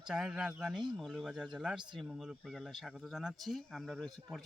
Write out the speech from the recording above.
চায়ের রাজধানী মৌলভীবাজার জেলার শ্রীমঙ্গল উপজেলায় স্বাগত জানাচ্ছি। আমরা রয়েছি।